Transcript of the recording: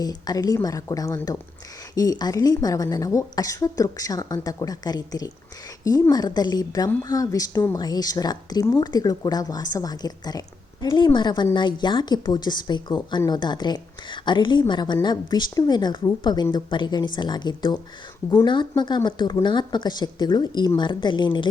ಅರಳಿ ಮರ ಕೂಡ ಒಂದು. ಈ ಅರಳಿ ಮರವನ್ನು ನಾವು ಅಶ್ವತ್ಥ ವೃಕ್ಷ ಅಂತ ಕೂಡ ಕರಿತೀರಿ. ಈ ಮರದಲ್ಲಿ ಬ್ರಹ್ಮ, ವಿಷ್ಣು, ಮಹೇಶ್ವರ ತ್ರಿಮೂರ್ತಿಗಳು ಕೂಡ ವಾಸವಾಗಿರ್ತಾರೆ. ಅರಳಿ ಮರವನ್ನು ಯಾಕೆ ಪೂಜಿಸಬೇಕು ಅನ್ನೋದಾದರೆ, ಅರಳಿ ಮರವನ್ನು ವಿಷ್ಣುವಿನ ರೂಪವೆಂದು ಪರಿಗಣಿಸಲಾಗಿದ್ದು, ಗುಣಾತ್ಮಕ ಮತ್ತು ಋಣಾತ್ಮಕ ಶಕ್ತಿಗಳು ಈ ಮರದಲ್ಲಿ ನೆಲೆ.